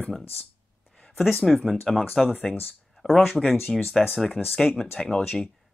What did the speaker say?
Movements. For this movement, amongst other things, Horage were going to use their silicon escapement technology.